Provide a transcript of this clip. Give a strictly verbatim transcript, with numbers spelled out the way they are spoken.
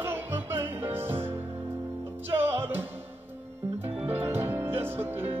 On the banks of Jordan. Yes, I did.